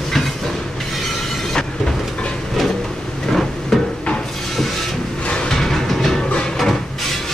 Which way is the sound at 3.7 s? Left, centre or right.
Centre.